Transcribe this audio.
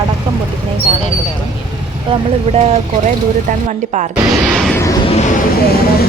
പടക്കം പൊട്ടിക്കണേ കാണാൻ പറ്റും. അപ്പോൾ നമ്മളിവിടെ കുറേ ദൂരത്താണ് വണ്ടി പാർക്ക് ചെയ്യുന്നത്.